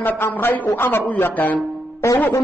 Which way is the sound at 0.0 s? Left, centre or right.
Left.